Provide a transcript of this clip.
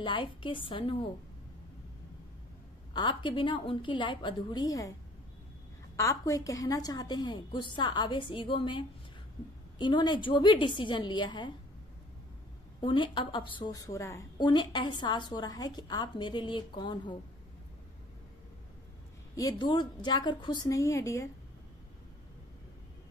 Life के सन हो, आपके बिना उनकी लाइफ अधूरी है। आपको ये कहना चाहते हैं, गुस्सा, आवेश, ईगो में इन्होंने जो भी डिसीजन लिया है उन्हें अब अफसोस हो रहा है, उन्हें एहसास हो रहा है कि आप मेरे लिए कौन हो। ये दूर जाकर खुश नहीं है डियर।